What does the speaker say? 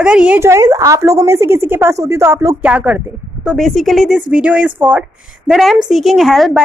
अगर ये चॉइस आप लोगों में से किसी के पास होती तो आप लोग क्या करते? तो basically this video is for that I am seeking help by।